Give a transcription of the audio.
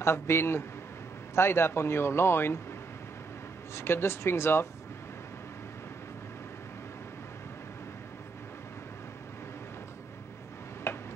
Have been tied up on your loin. Just cut the strings off.